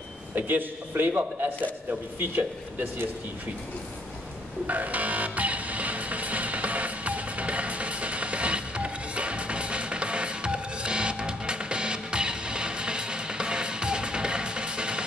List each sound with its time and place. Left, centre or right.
0.3 s a man's voice: right
4.6 s music: right